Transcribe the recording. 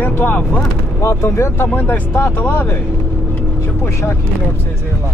Uma van. Ó, tão vendo o tamanho da estátua lá, velho? Deixa eu puxar aqui melhor pra vocês verem lá.